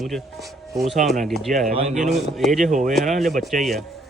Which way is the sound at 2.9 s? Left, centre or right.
Centre.